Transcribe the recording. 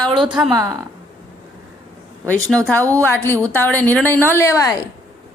ઉતાવળો થામા. વૈષ્ણવ થાવું આટલી ઉતાવળે નિર્ણય ન લેવાય.